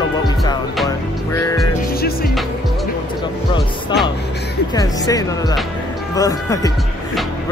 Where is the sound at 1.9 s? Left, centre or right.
Left.